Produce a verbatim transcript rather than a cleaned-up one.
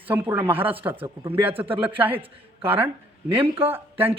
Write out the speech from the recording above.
संपूर्ण महाराष्ट्राचं, कुटुंबियाचं तर लक्ष आहेच, कारण नेमकं त्यांच्या.